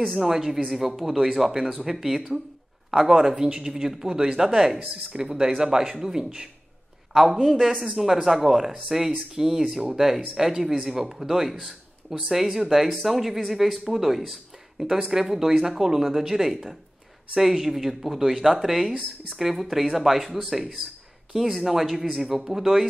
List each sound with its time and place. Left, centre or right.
0.2 s speech: centre
7.4 s speech: centre